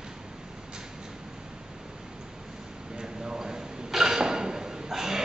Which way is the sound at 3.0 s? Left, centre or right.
Centre.